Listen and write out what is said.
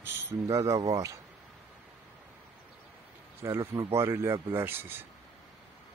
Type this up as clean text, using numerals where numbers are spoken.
Üstündə də var. Gəlib nubar eləyə bilərsiniz.